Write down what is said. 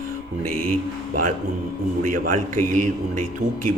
உன்னுடைய வாழ்க்கையில் உன்னை தூக்கி.